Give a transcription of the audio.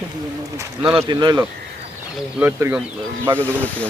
না, না, তিন নয় লো। লইত্তর গম, বাগে যোগে লইত্তর গম।